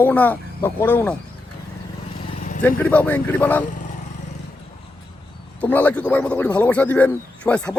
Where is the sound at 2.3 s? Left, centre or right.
Left.